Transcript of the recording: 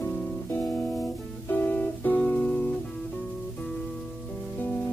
(no speech)